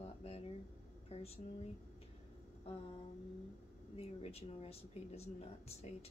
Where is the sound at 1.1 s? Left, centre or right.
Left.